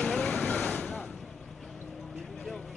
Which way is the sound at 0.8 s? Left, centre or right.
Left.